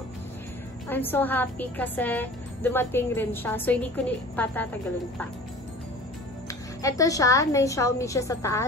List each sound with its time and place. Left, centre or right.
0.8 s a woman's voice: centre
6.8 s a woman's voice: centre